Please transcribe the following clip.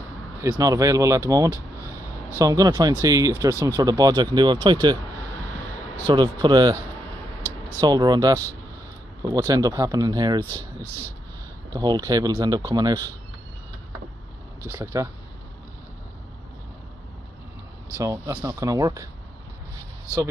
is not available at the moment. So I'm going to try and see if there's some sort of bodge I can do. I've tried to sort of put a solder on that, but what's end up happening here is the whole cables end up coming out just like that. So that's not going to work. So